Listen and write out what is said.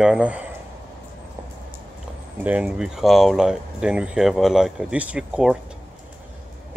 Then we have like a district court.